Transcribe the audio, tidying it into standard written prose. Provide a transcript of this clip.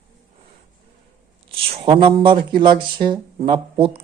6 number কি লাগছে না?